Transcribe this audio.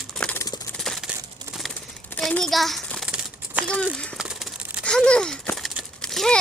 연희가 지금 하는 개.